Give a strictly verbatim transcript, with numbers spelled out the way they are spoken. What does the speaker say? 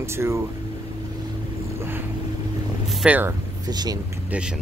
To fair fishing conditions.